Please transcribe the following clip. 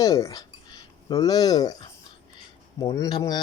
Roller หมุนทำงาน